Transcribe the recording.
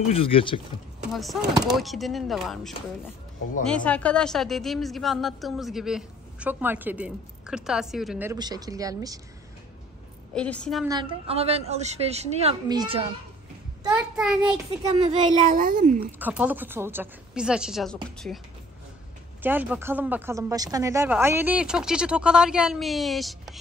Ucuz gerçekten. Baksana Go Kid'inin de varmış böyle. Neyse Allah ya. Arkadaşlar, dediğimiz gibi anlattığımız gibi Şok Market'in kırtasiye ürünleri bu şekil gelmiş. Elif Sinem nerede? Ama ben alışverişini yapmayacağım. 4 tane eksik ama böyle alalım mı? Kapalı kutu olacak. Biz açacağız o kutuyu. Gel bakalım bakalım başka neler var. Ay Elif, çok cici tokalar gelmiş.